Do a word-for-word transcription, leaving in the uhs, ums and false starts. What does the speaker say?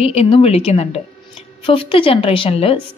എന്നും വിളിക്കുന്നുണ്ട്. ഫിഫ്ത്ത് ജനറേഷനിൽ.